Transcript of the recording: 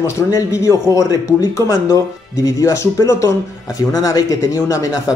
Mostró en el videojuego Republic Commando, dividió a su pelotón hacia una nave que tenía una amenaza.